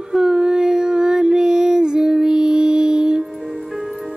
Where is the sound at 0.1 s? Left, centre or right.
Right.